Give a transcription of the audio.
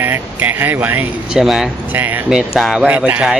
แกให้ไว้ ใช่ไหม ใช่ฮะ เมตตาไว้เอาไปใช้